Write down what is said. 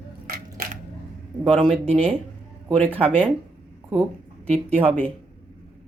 গরমের দিনে করে খাবেন, খুব তৃপ্তি হবে।